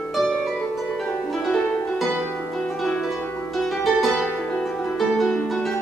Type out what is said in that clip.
(no speech)